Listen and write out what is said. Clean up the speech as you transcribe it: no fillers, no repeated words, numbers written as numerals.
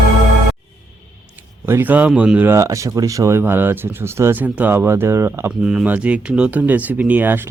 Welcome বন্ধুরা, আশা করি সবাই ভালো আছেন, সুস্থ আছেন। তো আমাদের আপনার মাঝে একটি নতুন রেসিপি নিয়ে আসলাম।